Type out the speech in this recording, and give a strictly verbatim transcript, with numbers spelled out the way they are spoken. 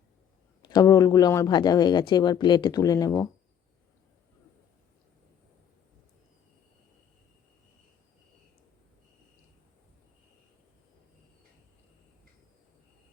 সব রোলগুলো আমার ভাজা হয়ে গেছে, এবার প্লেটে তুলে নেব।